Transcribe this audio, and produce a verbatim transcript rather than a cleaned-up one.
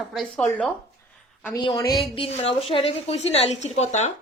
Surprise করলো। আমি অনেক দিন মানে অবশ্যই আমি কইছি না লিচির কথা।